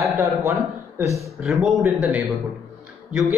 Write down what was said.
Tag.1 is removed in the neighborhood. You get